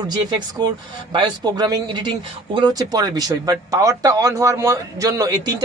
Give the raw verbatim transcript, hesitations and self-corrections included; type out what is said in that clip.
G F X core, BIOS programming, editing, ওগুলো হচ্ছে পরের বিষয়। বাট পাওয়ারটা অন হওয়ার জন্য এই তিনটা।